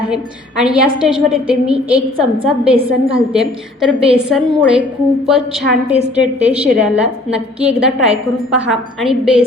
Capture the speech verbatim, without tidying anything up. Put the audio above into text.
आहे. आणि या स्टेजवर येथे मी एक चमचा बेसन घालते. तर बेसनमुळे खूपच छान टेस्ट येते शिऱ्याला, नक्की एकदा ट्राय करून पहा. आणि बेसन.